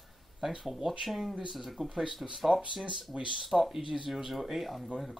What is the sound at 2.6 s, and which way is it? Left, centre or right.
Speech, right.